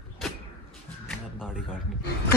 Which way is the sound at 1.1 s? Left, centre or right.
Centre.